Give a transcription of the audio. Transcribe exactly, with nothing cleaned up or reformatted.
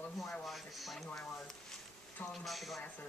Told him who I was, explained who I was, told him about the glasses.